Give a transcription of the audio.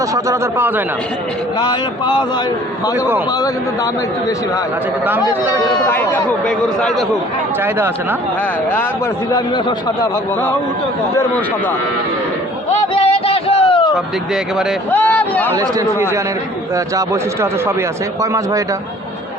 সচরাচর পাওয়া যায় না। না, এটা পাওয়া যায়, মাঝে মাঝে কম। পাওয়া যায়, কিন্তু দাম একটু বেশি ভাই। আচ্ছা, একটু দাম বেশি, তবে এটা চাহিদা খুব, বেগুর চাহিদা খুব। চাহিদা আছে না? হ্যাঁ, একবার সিলামি সব সাদা ভাগ ভাগ, দুধের মতো সাদা। সব দিক দিয়ে একেবারে হলস্টেইন ফ্রিজিয়ানের যা বৈশিষ্ট্য আছে সবই আছে। কয় মাস ভাই এটা?